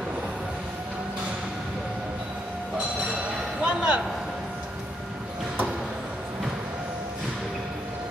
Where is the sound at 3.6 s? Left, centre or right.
Right.